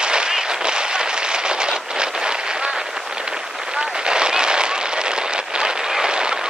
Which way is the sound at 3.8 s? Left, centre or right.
Right.